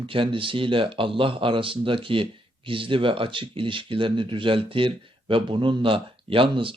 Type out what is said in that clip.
Kendisiyle Allah arasındaki gizli ve açık ilişkilerini düzeltir ve bununla yalnız.